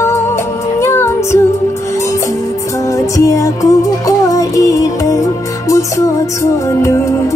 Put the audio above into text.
Nyob ntxuj, txwm txhob cia kuv quaj ib leeg mus txhua txhua hnub.